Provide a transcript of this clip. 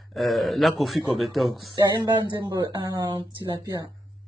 Na Kofi Kobetox. Ayemba nzembo Tilapia.